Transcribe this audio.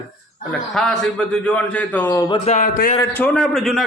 એટલે ખાસ એ બધું જોવાનું છે. તો બધા તૈયાર જ છો ને આપણે જૂના?